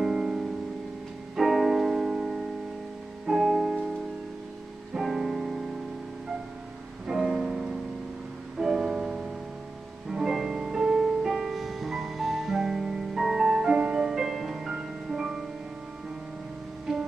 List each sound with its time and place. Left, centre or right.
0.0 s music: centre
4.9 s music: centre
7.1 s music: centre
14.0 s music: centre
16.9 s music: centre